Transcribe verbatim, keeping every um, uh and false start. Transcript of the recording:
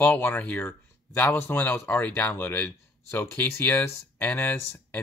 Bought one right here. That was the one that was already downloaded. So K C S, N S, and